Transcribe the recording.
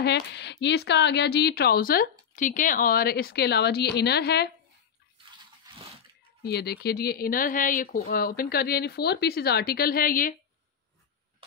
है। ये इसका आ गया जी ट्राउज़र, ठीक है। और इसके अलावा जी ये इनर है, ये देखिए जी ये इनर है, ये ओपन कर दिया, यानी 4 पीसेज आर्टिकल है ये।